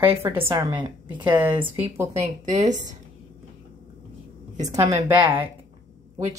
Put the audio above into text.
Pray for discernment, because people think this is coming back, which